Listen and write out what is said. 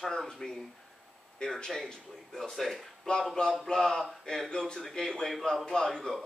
Terms mean interchangeably. They'll say blah, blah, blah, blah, and go to the gateway, blah, blah, blah. You go,